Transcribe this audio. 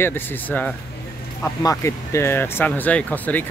Yeah, this is upmarket San Jose, Costa Rica.